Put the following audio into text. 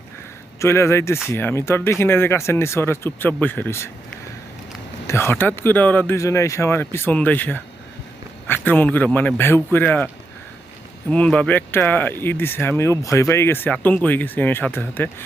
চলে যাইতেছি, আমি তো আর দেখি না যে গাছের নিচে ওরা চুপচাপ বসে রয়েছে। তো হঠাৎ করে ওরা দুইজনে আইসা আমার পিছন দাইসা আক্রমণ করে, মানে ভেউ করে এমনভাবে একটা ই দিছে, আমিও ভয় পেয়ে গেছি, আতঙ্ক হয়ে গেছি আমি সাথে সাথে।